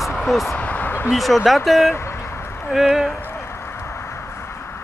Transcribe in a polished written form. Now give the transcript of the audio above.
Spus niciodată.